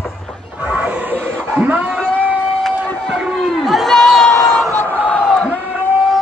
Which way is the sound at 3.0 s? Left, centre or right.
Centre.